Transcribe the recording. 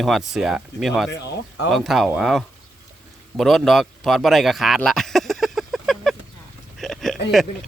ฮอดเสื้อมีฮอด รองเท้าเอา บ่โดนดอกถอดบ่ได้ก็ขาดละ อันนี้เป็น